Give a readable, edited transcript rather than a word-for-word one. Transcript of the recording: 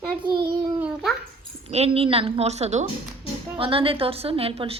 ಏನು ನೀನು ನನಗೆ ನೋಡ್ಸೋದು? ಒಂದೊಂದೇ ತೋರಿಸು ನೇಲ್ ಪಾಲಿಶ್.